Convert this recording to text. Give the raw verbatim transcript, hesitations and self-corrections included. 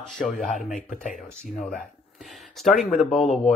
Show you how to make potatoes, you know that. Starting with a bowl of water.